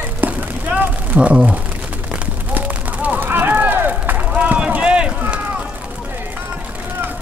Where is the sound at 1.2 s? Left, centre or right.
Right.